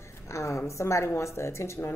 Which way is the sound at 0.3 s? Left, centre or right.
Left.